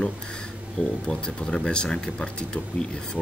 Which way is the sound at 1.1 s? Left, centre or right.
Centre.